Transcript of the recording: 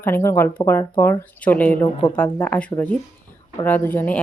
খানিকক্ষণ গল্প করার পর চলে এলো গোপালদা আর সুরজিৎ। ওরা দুজনে।